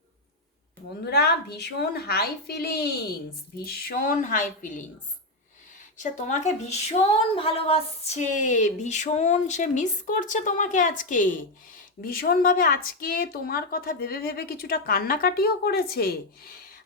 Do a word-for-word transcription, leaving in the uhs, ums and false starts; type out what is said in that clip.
বন্ধুরা, ভীষণ high feelings, ভীষণ হাই ফিলিংস। সে তোমাকে ভীষণ ভালোবাসছে, ভীষণ সে মিস করছে তোমাকে আজকে ভীষণভাবে। আজকে তোমার কথা ভেবে ভেবে কিছুটা কান্নাকাটিও করেছে।